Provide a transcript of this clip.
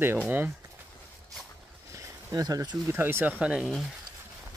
돼요. 살짝 줄기 타기 시작하네.